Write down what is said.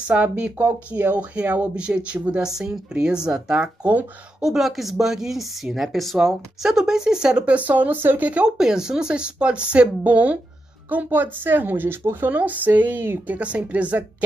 Sabe qual que é o real objetivo dessa empresa, tá? Com o Bloxburg em si, né, pessoal? Sendo bem sincero, pessoal, eu não sei o que que eu penso. Não sei se pode ser bom, como pode ser ruim, gente, porque eu não sei o que que essa empresa